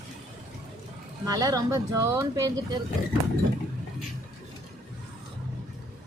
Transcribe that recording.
மழை ரொம்ப ஜோன் பேஞ்சிட்டு இருக்கு.